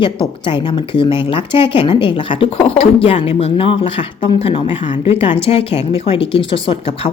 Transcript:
อย่าตกใจนะมันคือแมงลักแช่แข็งนั่นเองล่ะค่ะทุกคน ทุกอย่างในเมืองนอกล่ะค่ะ ต้องถนอมอาหารด้วยการแช่แข็งไม่ค่อยได้กินสดๆกับเขา